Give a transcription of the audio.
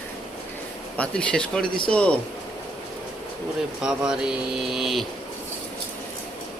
পাতিল শেষ করে দিছো? ওরে বাবা রে।